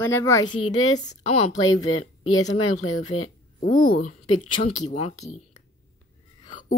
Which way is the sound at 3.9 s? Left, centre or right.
Left.